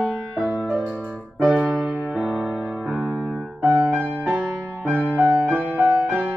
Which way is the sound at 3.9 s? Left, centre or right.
Right.